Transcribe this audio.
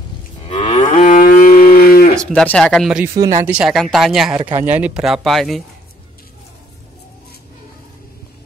Sebentar saya akan mereview, nanti saya akan tanya harganya ini berapa ini.